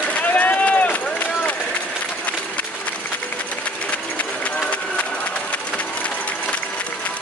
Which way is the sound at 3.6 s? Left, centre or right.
Left.